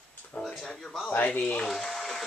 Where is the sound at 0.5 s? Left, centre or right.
Centre.